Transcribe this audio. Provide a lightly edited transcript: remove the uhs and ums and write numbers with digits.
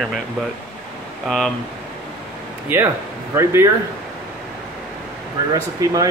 But yeah, great beer, great recipe, my